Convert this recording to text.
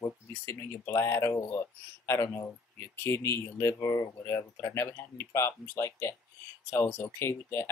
Work could be sitting on your bladder or, I don't know, your kidney, your liver or whatever. But I never had any problems like that. So I was okay with that.